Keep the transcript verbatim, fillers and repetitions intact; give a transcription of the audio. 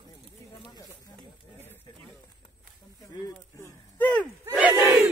Tim.